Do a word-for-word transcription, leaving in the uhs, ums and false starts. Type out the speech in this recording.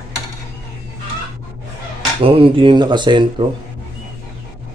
Oh, hindi yung nakasentro.